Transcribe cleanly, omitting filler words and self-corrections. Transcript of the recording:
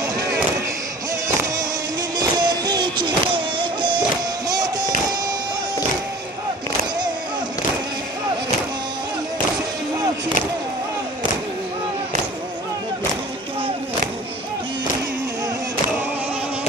है। जालिम ये पूछता था माता कहाँ है और बालों से मुँह छुपाए। शाम अब ये कह रही थी।